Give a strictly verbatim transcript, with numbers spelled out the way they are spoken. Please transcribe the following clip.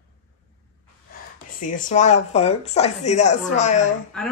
I see a smile, folks. I see that smile. Okay. I don't.